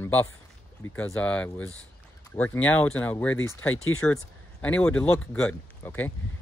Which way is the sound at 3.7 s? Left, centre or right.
Left.